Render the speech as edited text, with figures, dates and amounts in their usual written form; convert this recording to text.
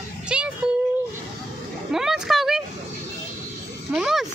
चिंकू, मोमोज खाओगे? मोमोज।